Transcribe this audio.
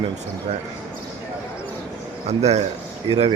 சென்ற அந்த இரவில்.